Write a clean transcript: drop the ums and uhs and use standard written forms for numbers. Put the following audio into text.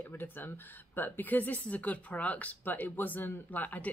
Get rid of them. But because this is a good product, but it wasn't like, I